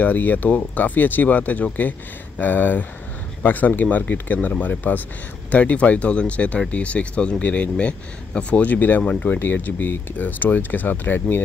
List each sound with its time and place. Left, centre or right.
0.0 s speech: left
9.0 s speech: left
9.4 s speech: left